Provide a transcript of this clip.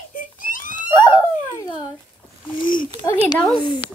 Oh my gosh. Okay, that was.